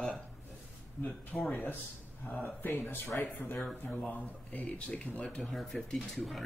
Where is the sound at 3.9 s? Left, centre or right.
Left.